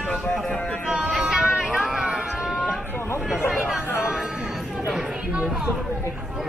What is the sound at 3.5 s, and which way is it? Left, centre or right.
Chatter, centre.